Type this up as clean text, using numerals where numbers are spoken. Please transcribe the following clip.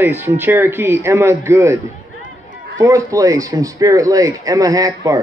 Place from Cherokee, Emma Good. Fourth place from Spirit Lake, Emma Hackbart.